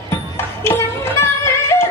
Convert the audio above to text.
อย่างนั้น